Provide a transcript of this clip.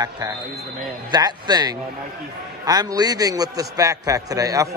Backpack. Oh, he's the man. That thing. Nike. I'm leaving with this backpack today.